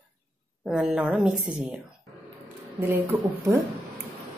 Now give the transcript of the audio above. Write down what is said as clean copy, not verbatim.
നല്ലോണം മിക്സ് ചെയ്യുക. ഇതിലേക്ക് ഉപ്പ്.